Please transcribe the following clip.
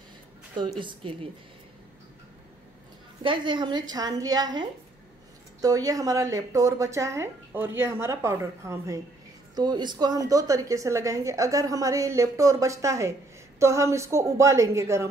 तो इसके लिए गाइस ये हमने छान लिया है। तो ये हमारा लेफ्ट ओवर बचा है और ये हमारा पाउडर फॉर्म है। तो इसको हम दो तरीके से लगाएंगे। अगर हमारे लेफ्ट ओवर बचता है तो हम इसको उबालेंगे गर्म।